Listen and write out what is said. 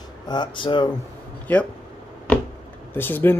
So, yep. This has been